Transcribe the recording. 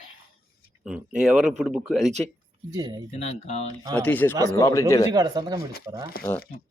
ఎవరు ఇప్పుడు బుక్ అది ఇచ్చే. ఇది నాకు కావాలి. తీసేసుకోండి, లోపల ఇచ్చేయ్. కాడ సంతకం పెట్టించుకోరా. ఆ.